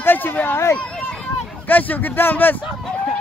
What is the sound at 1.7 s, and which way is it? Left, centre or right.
Speech, left.